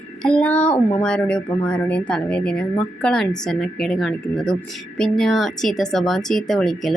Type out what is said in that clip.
എല്ലാ ഉമ്മമാരുടെയും ഉപ്പമാരുടെയും തലവേദന മക്കൾ അനുസരണക്കേട് കാണിക്കുന്നതും പിന്നെ ചീത്ത സ്വഭാവം, ചീത്ത വിളിക്കലും.